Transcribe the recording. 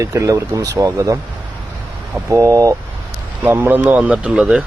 എല്ലാവർക്കും സ്വാഗതം. അപ്പോൾ നമ്മളിന്ന് വന്നിട്ടുള്ളത്